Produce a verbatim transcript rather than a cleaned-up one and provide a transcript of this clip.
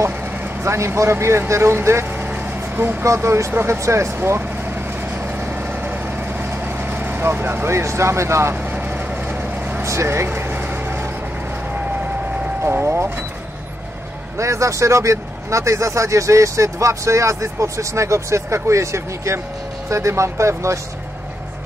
Zanim porobiłem te rundy w kółko, to już trochę przeszło. Dobra, dojeżdżamy na brzeg. O. No ja zawsze robię na tej zasadzie, że jeszcze dwa przejazdy z poprzecznego przeskakuję siewnikiem. Wtedy mam pewność.